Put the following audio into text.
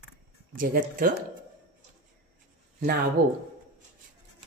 ಜಗತ್ತು ನಾವು.